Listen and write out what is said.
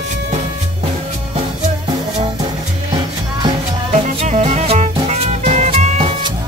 (no speech)